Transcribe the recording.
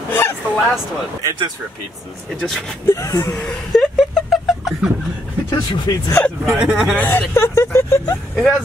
What's the last one? It just repeats this. It just repeats. It doesn't rhyme. It has.